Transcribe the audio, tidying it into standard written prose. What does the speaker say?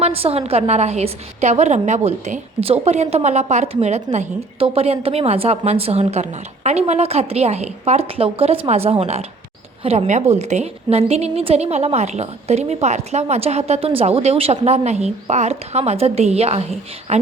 सहन करणार आहेस? त्यावर रम्या बोलते, जोपर्यंत मला पार्थ मिळत नाही तोपर्यंत मी माझा अपमान सहन करणार आणि मला खात्री आहे पार्थ लवकरच माझा होणार. रम्या बोलते, नंदिनींनी जरी मला मारलं तरी मी पार्थला माझ्या हातातून जाऊ देऊ शकणार नाही. पार्थ हा माझा ध्येय आहे आणि.